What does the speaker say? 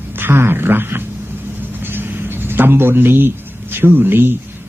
ท่าระหัด ตำบลนี้ชื่อนี้